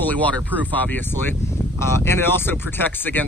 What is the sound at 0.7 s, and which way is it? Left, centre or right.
Speech, centre.